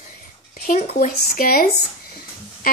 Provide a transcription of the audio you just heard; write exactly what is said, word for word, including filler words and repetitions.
Pink whiskers.